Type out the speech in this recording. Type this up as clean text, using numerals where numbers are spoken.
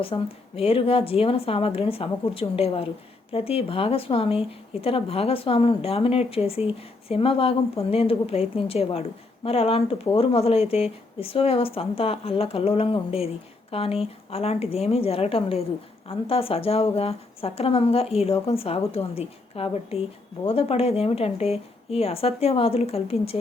కోసం వేరుగా జీవన సామగ్రిని సమకూర్చి ఉండేవారు. ప్రతి భాగస్వామి ఇతర భాగస్వాములను డామినేట్ చేసి సింహభాగం పొందేందుకు ప్రయత్నించేవాడు. మరి అలాంటి పోరు మొదలైతే విశ్వవ్యవస్థ అంతా అల్లకల్లోలంగా ఉండేది. కానీ అలాంటిదేమీ జరగటం లేదు. అంతా సజావుగా సక్రమంగా ఈ లోకం సాగుతోంది. కాబట్టి బోధపడేదేమిటంటే ఈ అసత్యవాదులు కల్పించే.